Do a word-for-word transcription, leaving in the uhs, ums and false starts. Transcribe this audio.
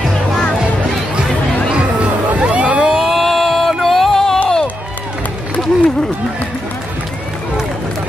No, no!